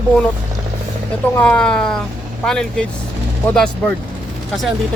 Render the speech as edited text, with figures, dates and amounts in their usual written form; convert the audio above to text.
Bunot itong panel cage o dashboard kasi andito.